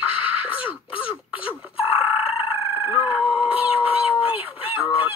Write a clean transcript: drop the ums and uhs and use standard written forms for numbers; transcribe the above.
No!